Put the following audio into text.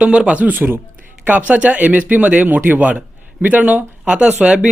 ऑक्टोबरपासून सुरू. कापसाच्या MSPमध्ये मोठी वाढ. मित्रांनो, आता सोयाबीन.